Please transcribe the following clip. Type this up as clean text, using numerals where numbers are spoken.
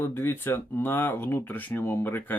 Дивіться, на внутрішньому американському.